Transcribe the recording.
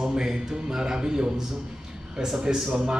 Momento maravilhoso com essa pessoa.